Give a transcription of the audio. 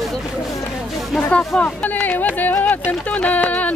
Mustafa.